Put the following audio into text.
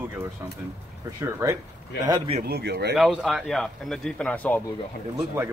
Bluegill or something, for sure, right? Yeah. That had to be a bluegill, right? That was, yeah. In the deep end, I saw a bluegill. 100%. It looked like